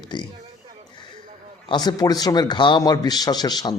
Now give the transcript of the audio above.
আছে পরিশ্রমের ঘাম আর বিশ্বাসের শান্তি।